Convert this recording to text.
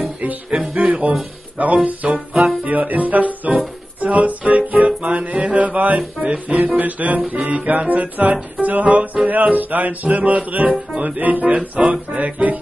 Ich im Büro. Warum so, fragt ihr, ist das so? Zu Haus regiert mein Eheweib, befiehlt bestimmt die ganze Zeit. Zu Hause herrscht ein schlimmer Drill und ich entsorg täglich.